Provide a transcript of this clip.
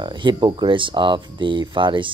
Hypocrites of the Pharisees.